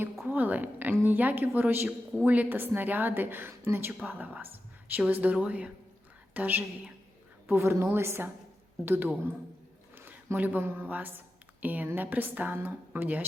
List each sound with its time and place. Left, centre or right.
0.3 s a woman's voice: right
4.0 s a woman's voice: right
7.4 s a woman's voice: right
9.9 s a sound: right
10.3 s a woman's voice: right